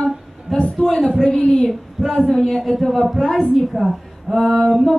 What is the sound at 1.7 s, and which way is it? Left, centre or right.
Speech, centre.